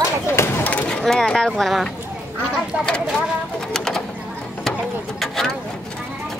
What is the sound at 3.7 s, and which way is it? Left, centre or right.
Bird, centre.